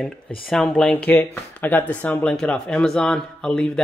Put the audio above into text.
A sound blanket. I got the sound blanket off Amazon. I'll leave that.